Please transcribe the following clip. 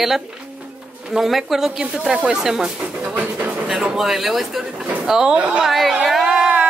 No me acuerdo quién te trajo ese, ma. Qué bonito. Te lo modeleo este ahorita. Oh my God.